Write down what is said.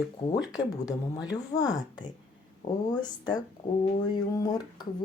Кульки будемо малювати. Ось такою морквинкою.